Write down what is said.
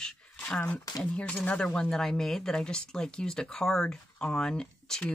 And here's another one that I made that I just like used a card on to